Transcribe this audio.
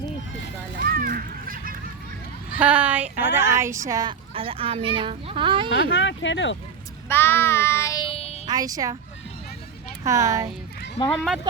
Hi, അത് ആയിഷ, അത് Amina. Hi. हाँ, खेलो। Ayisha, hi. Mohammad.